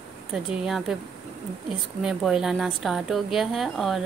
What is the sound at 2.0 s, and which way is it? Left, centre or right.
A woman's voice, centre.